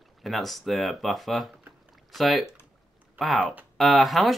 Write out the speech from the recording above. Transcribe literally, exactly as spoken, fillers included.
And that's the buffer. So, wow. Uh, how much